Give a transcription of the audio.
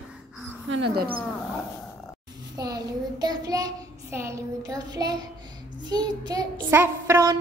Another. Salute the flag, salute the flag. Saffron.